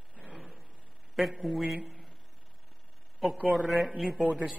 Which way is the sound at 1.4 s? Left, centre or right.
Centre.